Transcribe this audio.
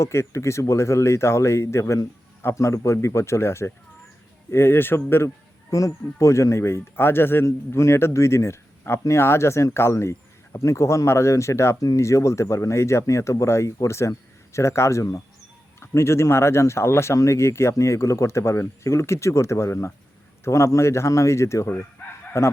একটু কিছু বলে ফেললেই তাহলেই দেখবেন আপনার উপর বিপদ চলে আসে। এসবের কোনো প্রয়োজন নেই ভাই। আজ আছেন, দুনিয়াটা দুই দিনের, আপনি আজ আছেন কাল নেই। আপনি কখন মারা যাবেন সেটা আপনি নিজেও বলতে পারবেন না। এই যে আপনি এত বড়াই করছেন সেটা কার জন্য? আপনি যদি মারা যান, আল্লাহর সামনে গিয়ে কি আপনি এগুলো করতে পারবেন? সেগুলো কিচ্ছু করতে পারবেন না। তখন আপনাকে জাহান্নামেই যেতে হবে। কারণ।